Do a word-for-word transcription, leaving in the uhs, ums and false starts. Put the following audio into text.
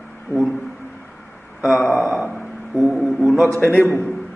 will, uh, will, will not enable.